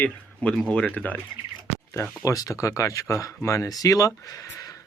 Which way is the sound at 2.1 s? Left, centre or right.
Left.